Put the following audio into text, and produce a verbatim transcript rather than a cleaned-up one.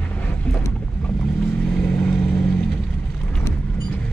(no speech)